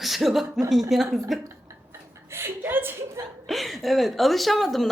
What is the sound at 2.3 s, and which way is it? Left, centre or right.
Speech, right.